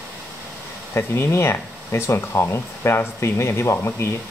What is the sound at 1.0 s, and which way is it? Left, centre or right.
Speech, left.